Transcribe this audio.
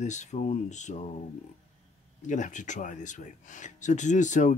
This phone, so I'm gonna have to try this way. So to do so,